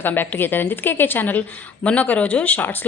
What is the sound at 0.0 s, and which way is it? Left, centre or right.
A woman's voice, left.